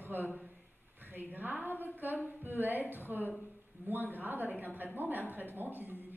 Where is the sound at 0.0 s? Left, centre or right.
Right.